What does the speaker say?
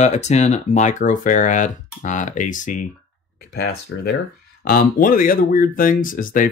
A 10 microfarad AC capacitor there. One of the other weird things is they